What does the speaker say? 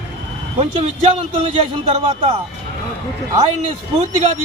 కొంచెం విద్యావంతులను చేసిన తర్వాత ఆయన్ని స్ఫూర్తిగా.